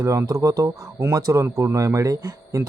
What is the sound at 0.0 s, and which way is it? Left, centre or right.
Speech, right.